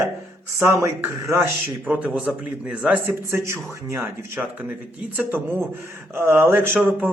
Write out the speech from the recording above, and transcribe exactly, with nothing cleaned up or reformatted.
Самий кращий противозаплідний засіб — це чухня. Дівчатка, не ведіться, тому, але якщо ви